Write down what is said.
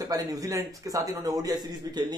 पहले न्यूजीलैंड के साथ इन्होंने ओडीआई सीरीज भी खेलनी।